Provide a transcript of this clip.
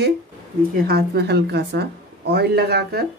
देखिए हाथ में हल्का सा ऑयल लगाकर।